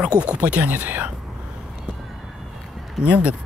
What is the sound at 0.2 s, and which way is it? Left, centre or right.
Speech, right.